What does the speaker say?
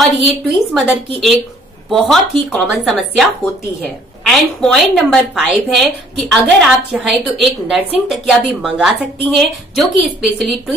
और ये twins mother की एक बहुत ही कॉमन समस्या होती है। And point number 5 है कि अगर आप चाहें तो एक नर्सिंग तकिया भी मंगा सकती हैं जो कि स्पेशली।